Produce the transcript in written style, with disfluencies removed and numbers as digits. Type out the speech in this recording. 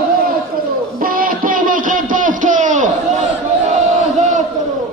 बैतुल मुक़द्दस को।